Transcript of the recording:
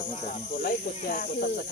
กดไลค์กดแชร์กด subscribe.